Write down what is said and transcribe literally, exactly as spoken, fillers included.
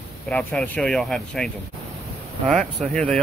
But I'll try to show y'all how to change them. All right, so here they